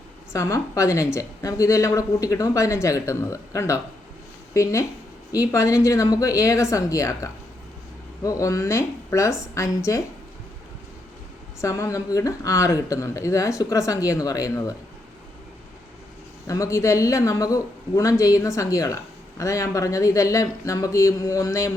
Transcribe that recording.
സമം 15. നമുക്കിതെല്ലാം കൂടെ കൂട്ടി കിട്ടുമ്പോൾ 15ആണ് കിട്ടുന്നത്, കണ്ടോ? പിന്നെ ഈ 15-ന് നമുക്ക് ഏകസംഖ്യയാക്കാം. അപ്പോൾ 1 + 5 സമം നമുക്ക് കിട്ടുന്ന 6 കിട്ടുന്നുണ്ട്. ഇതാണ് ശുക്രസംഖ്യ എന്ന് പറയുന്നത്. നമുക്കിതെല്ലാം നമുക്ക് ഗുണം ചെയ്യുന്ന സംഖ്യകളാണ്. അതാണ് ഞാൻ പറഞ്ഞത്, ഇതെല്ലാം നമുക്ക് ഈ 1.